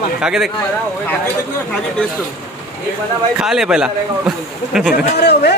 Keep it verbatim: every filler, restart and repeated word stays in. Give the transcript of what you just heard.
खा के देख. खा के टेस्ट करो. खा ले पहला.